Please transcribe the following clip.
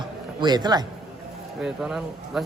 เวทเท่าไหร่ เวทตอนนั้น